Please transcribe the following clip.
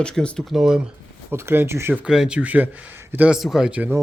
Stuknąłem, odkręcił się, wkręcił się. I teraz słuchajcie, no.